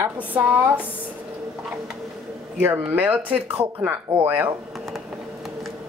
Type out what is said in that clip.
Applesauce, your melted coconut oil.